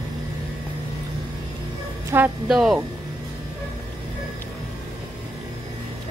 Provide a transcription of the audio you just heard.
Hot dog.